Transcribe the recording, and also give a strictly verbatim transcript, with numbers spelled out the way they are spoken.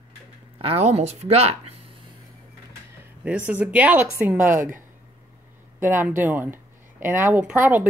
I almost forgot. This is a galaxy mug that I'm doing, and I will probably